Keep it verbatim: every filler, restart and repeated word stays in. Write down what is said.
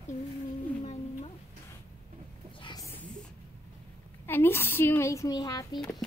Eeny, meeny, miny, mo. Yes. Any shoe makes me happy.